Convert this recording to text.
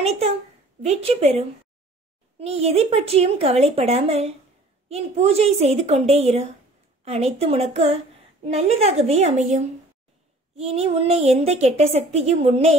அனைத்தும் வெற்றி பெறும். நீ எதை பற்றியும் கவலைப்படாமல் என் பூஜை செய்து கொண்டே இரு. அனைத்தும் உனக்கு நல்லதாகவே அமையும். இனி உன்னை எந்த கெட்ட சக்தியும் உன்னை